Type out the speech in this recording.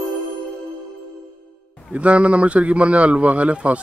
ഇതാണ് നമ്മൾ ശരിക്കും പറഞ്ഞാൽ അൽവാഹയിലെ ഫസ്റ്റ്